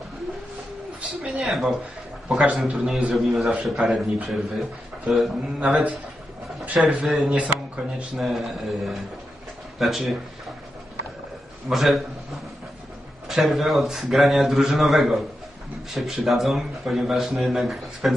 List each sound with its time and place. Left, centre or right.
1.4 s a man's voice: centre
2.2 s a man's voice: centre
7.2 s speech: centre
8.2 s a man's voice: centre
11.7 s a man's voice: centre
13.3 s a man's voice: centre